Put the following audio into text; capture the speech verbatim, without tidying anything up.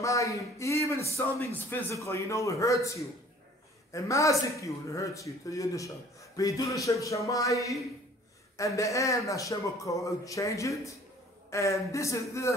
Even something's physical, you know, it hurts you. And mazik you, it hurts you. To your neshama. But you do l'shem shamayim, and the end Hashem will change it. And this is, this is.